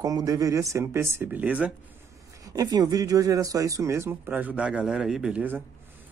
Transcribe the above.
Como deveria ser no PC, beleza? Enfim, o vídeo de hoje era só isso mesmo, para ajudar a galera aí, beleza?